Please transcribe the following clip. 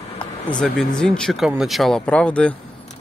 За бензинчиком, начало правды.